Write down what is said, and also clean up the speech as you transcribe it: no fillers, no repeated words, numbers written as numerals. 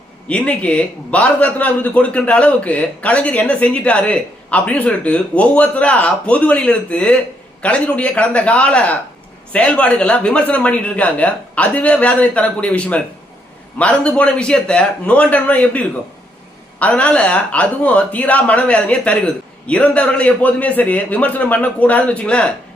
இன்னைக்கு பாரத ரத்னா விருது கொடுக்கின்ற அளவுக்கு கலைஞர் என்ன செஞ்சிட்டாரு அப்படின்னு சொல்லிட்டு ஒவ்வொருத்தரா பொது வழியில் எடுத்து கலைஞருடைய கடந்த கால செயல்பாடுகளை விமர்சனம் பண்ணிட்டு இருக்காங்க. அதுவே வேதனை தரக்கூடிய விஷயமா இருக்கு. மறந்து போன விஷயத்த நோண்டணும்னா எப்படி இருக்கும்? அதனால அதுவும் தீரா மனவேதனையை தருகிறது. இறந்தவர்களை எப்போதுமே சரி விமர்சனம் பண்ணக்கூடாதுன்னு வச்சுங்களேன்.